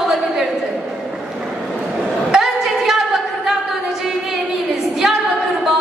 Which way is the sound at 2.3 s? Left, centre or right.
Centre.